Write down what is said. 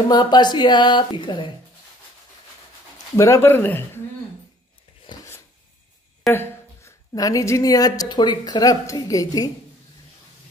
એમાં પાછી આ કરે, બરાબર ને? નાનીજીની આજ થોડી ખરાબ થઈ ગઈ હતી.